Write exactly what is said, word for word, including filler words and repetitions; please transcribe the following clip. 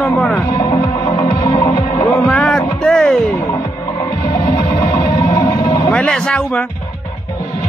Bona. Lo mate. Melek sau mah.